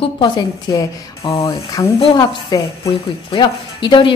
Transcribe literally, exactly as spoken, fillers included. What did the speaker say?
구 퍼센트의 어, 강보합세 보이고 있고요. 이더리움.